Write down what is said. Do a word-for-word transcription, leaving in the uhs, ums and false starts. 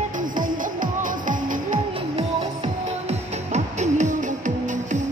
Dành ấm no giành lấy mùa xuân, bác kính yêu đang cùng chúng.